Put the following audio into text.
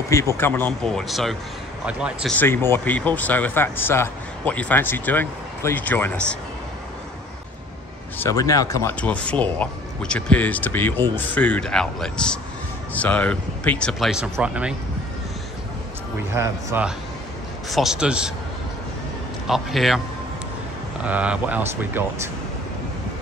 People coming on board, so I'd like to see more people. So if that's what you fancy doing, please join us. So we've now come up to a floor which appears to be all food outlets. So pizza place in front of me. We have Foster's up here. What else we got?